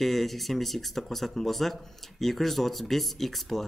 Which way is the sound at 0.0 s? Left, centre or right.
Centre.